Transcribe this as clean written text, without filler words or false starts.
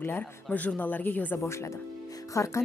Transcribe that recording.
Va jurnallarga yoza boshladim. Har.